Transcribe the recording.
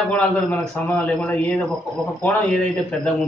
కోణాలతో మనకు సంబంధం లేకుండా ఏదో ఒక కోణం ఏదైతే పెద్దగా.